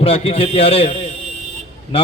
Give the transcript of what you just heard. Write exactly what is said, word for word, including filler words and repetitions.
રાખી છે ત્યારે.